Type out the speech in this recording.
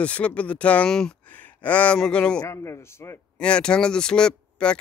The slip of the tongue. We're gonna tongue of the slip. Yeah, tongue of the slip. Back.